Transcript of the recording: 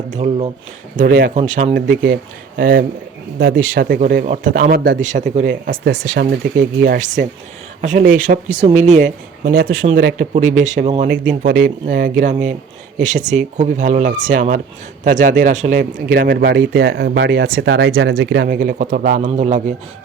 ধরলো, ধরে এখন সামনের দিকে দাদির সাথে করে, অর্থাৎ আমার দাদির সাথে করে আস্তে আস্তে সামনের দিকে এগিয়ে আসছে। আসলে এই সব কিছু মিলিয়ে মানে এত সুন্দর একটা পরিবেশ এবং অনেক দিন পরে গ্রামে এসেছি, খুবই ভালো লাগছে আমার। তা যাদের আসলে গ্রামের বাড়ি আছে তারাই জানে যে গ্রামে গেলে কতটা আনন্দ লাগে।